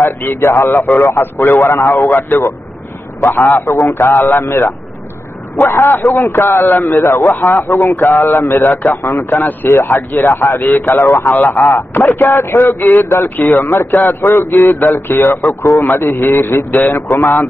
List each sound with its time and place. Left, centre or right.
0.0 s a man's voice: left
0.7 s a man's voice: left
3.5 s a man's voice: left